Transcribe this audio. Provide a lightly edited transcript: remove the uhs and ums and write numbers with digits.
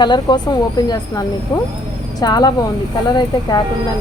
Colour కోసం open చేస్తున్నాను మీకు. చాలా బాగుంది కలర్ అయితే, క్యాక్ ఉందండి.